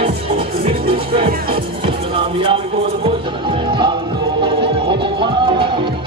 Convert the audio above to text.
Aloha.